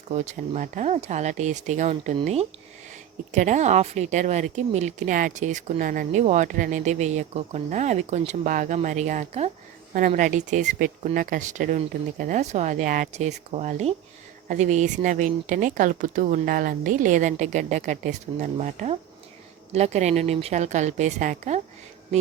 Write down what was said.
చేసుకోవచ్చు అనమాట. చాలా టేస్టీగా ఉంటుంది. ఇక్కడ హాఫ్ లీటర్ వరకు మిల్క్ని యాడ్ చేసుకున్నానండి. వాటర్ అనేది వేయకోకుండా అవి కొంచెం బాగా మరిగాక మనం రెడీ చేసి పెట్టుకున్న కస్టర్డ్ ఉంటుంది కదా, సో అది యాడ్ చేసుకోవాలి. అది వేసిన వెంటనే కలుపుతూ ఉండాలండి, లేదంటే గడ్డ కట్టేస్తుంది అనమాట. ఇలా ఒక 2 నిమిషాలు కలిపేశాక.